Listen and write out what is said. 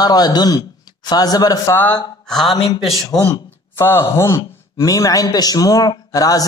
मरदुन, फा ज़बर फा, हा मीम पेश हुम, फा हुम, मीम आइन पेश मु, रा।